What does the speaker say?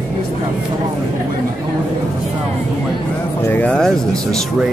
Hey guys, this is Ray.